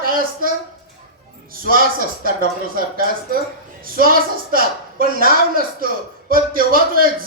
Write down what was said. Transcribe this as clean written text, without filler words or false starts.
काय असतं? श्वास असतात. डॉक्टर साहेब, काय असतं? श्वास असतात, पण नाव नसतं. पण तेव्हा तो एक.